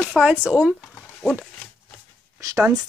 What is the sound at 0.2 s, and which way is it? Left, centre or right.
Speech, centre.